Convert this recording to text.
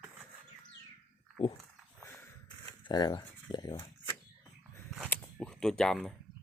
อู้ ใช่อะไรวะใหญ่เลยวะ อู้ตัวจำไหม